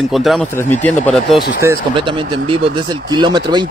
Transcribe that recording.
Encontramos transmitiendo para todos ustedes completamente en vivo desde el kilómetro 20.